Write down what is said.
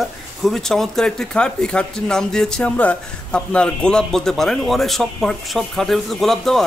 খুবই চমৎকার একটি খাট। এই খাটটির নাম দিয়েছি আমরা আপনার গোলাপ বলতে পারেন। অনেক সব খাটের ভিতরে গোলাপ দেওয়া।